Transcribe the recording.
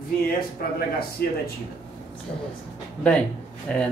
Viesse para a delegacia detida? Bem,